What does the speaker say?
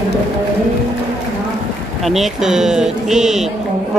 อันนี้คือที่